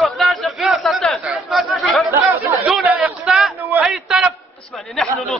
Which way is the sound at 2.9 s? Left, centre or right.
Right.